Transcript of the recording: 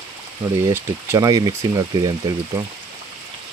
ನೋಡಿ ಎಷ್ಟು ಚೆನ್ನಾಗಿ ಮಿಕ್ಸಿಂಗ್ ಆಗ್ತಿದೆ ಅಂತೇಳ್ಬಿಟ್ಟು.